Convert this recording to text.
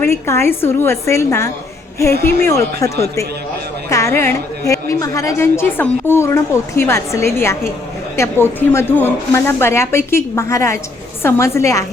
वेळी काय सुरू असेल ना, हेही मी ओळखत होते, कारण हे मी महाराजांची संपूर्ण पोथी वाचलेली आहे. त्या पोथीमधून मला बऱ्यापैकी महाराज समजले आहे.